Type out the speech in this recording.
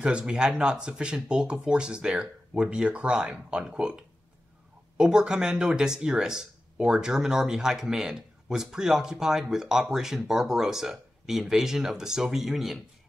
Because we had not sufficient bulk of forces there would be a crime, unquote. Oberkommando des Heeres, or German Army High Command, was preoccupied with Operation Barbarossa, the invasion of the Soviet Union,